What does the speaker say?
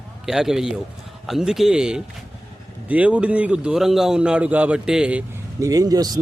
కేక వెయ్యవు. అందుకే దేవుడు నీకు దూరంగా ఉన్నాడు కాబట్టే నీవేం చేస్తున్నావు?